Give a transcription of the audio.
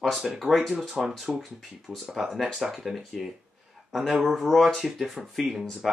I spent a great deal of time talking to pupils about the next academic year, and there were a variety of different feelings about